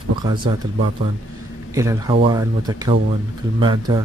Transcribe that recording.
بغازات البطن إلى الهواء المتكون في المعدة.